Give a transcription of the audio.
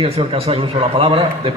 El señor Casá en uso de la palabra.